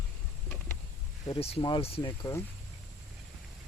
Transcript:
Very small snake.